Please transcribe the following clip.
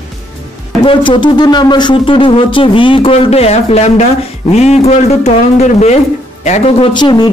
এরপর চতুর্থ নম্বর সূত্রটি হচ্ছে V equal to F lambda। V equal to তরঙ্গের বেগ, একক হচ্ছে।